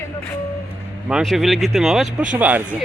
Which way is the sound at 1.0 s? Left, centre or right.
Centre.